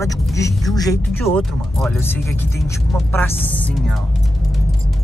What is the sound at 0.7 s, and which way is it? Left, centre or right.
Speech, centre.